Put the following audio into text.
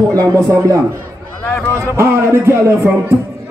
Portland bus a blank. All of the girls from.